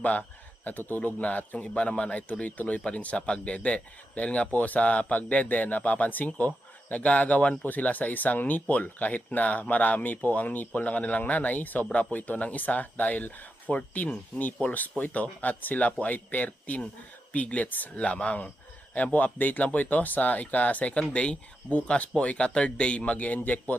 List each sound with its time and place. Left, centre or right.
0.0 s speech: left